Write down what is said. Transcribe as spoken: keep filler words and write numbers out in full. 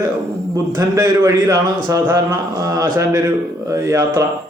ബുദ്ധന്റെ ഒരു വഴിയിലാണ് സാധാരണ ആശാന്റെ ഒരു യാത്ര.